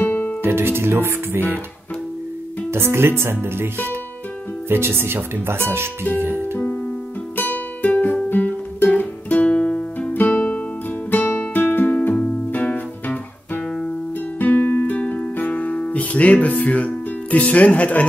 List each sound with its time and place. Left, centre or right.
0.0 s music: left
0.4 s speech: right
2.7 s speech: right
6.1 s music: right
7.3 s music: left
10.1 s guitar: left
11.1 s music: left
12.2 s music: centre
14.4 s music: left